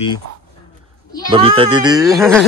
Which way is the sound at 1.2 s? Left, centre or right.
Centre.